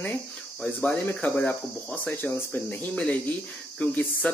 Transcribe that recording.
और इस बारे में खबर आपको बहुत सारे चैनल्स पे नहीं मिलेगी, क्योंकि सब।